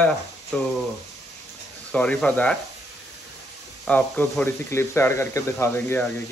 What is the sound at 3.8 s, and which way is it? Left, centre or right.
Speech, centre.